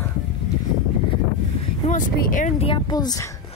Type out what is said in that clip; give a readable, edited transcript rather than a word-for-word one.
You must be Erin the Apple's.